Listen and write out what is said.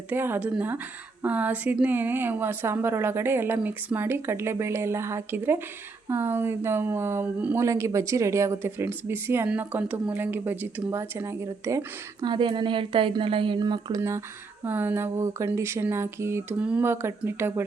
ಅದನ್ನು ಹಸಿದನ್ನೇ ಸಾಂಬಾರೊಳಗಡೆ ಎಲ್ಲ ಮಿಕ್ಸ್ ಮಾಡಿ ಕಡಲೆಬೇಳೆ ಎಲ್ಲ ಹಾಕಿದರೆ ಇದು ಮೂಲಂಗಿ ಬಜ್ಜಿ ರೆಡಿಯಾಗುತ್ತೆ ಫ್ರೆಂಡ್ಸ್. ಬಿಸಿ ಅನ್ನಕ್ಕಂತೂ ಮೂಲಂಗಿ ಬಜ್ಜಿ ತುಂಬ ಚೆನ್ನಾಗಿರುತ್ತೆ. ಅದೇ ನಾನು ಹೇಳ್ತಾ ಇದ್ನಲ್ಲ, ಹೆಣ್ಮಕ್ಳನ್ನ ನಾವು ಕಂಡೀಷನ್ ಹಾಕಿ ತುಂಬ ಕಟ್ಟುನಿಟ್ಟಾಗಿ.